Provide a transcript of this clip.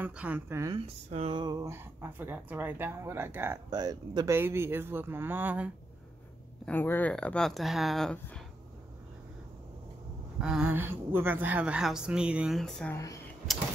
I'm pumping, so I forgot to write down what I got, but the baby is with my mom, and we're about to have a house meeting, so.